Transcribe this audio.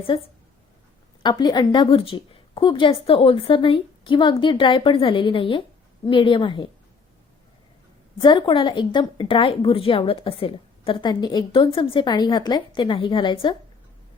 आपली अंडा भुर्जी खूप जास्त ओलसर नाही किंवा अगदी ड्राय पण झालेली नाहीये, मीडियम आहे. जर कोणाला एकदम ड्राय भुर्जी आवडत असेल तर त्यांनी 1-2 चमचे पाणी घातलंय, ते नाही घालायचं.